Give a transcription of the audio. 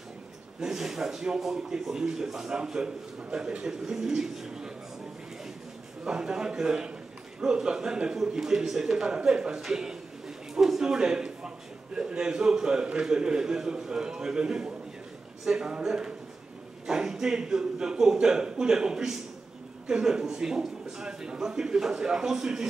Les infractions ont été commises pendant que Matata était Premier ministre. Pendant que l'autre, même pour quitter, ne c'était pas la peine, parce que pour tous les autres prévenus, les deux autres prévenus, c'est en leur qualité de co-auteur ou de complice que nous les poursuivons. Parce que c'est la loi qui prévoit, c'est la Constitution.